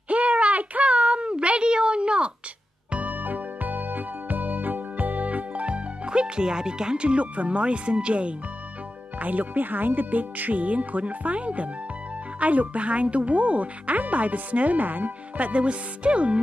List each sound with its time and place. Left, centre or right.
0.1 s a sound: right
3.1 s music: right
9.2 s speech: right